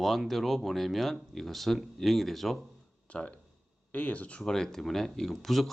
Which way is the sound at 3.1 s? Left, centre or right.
Left.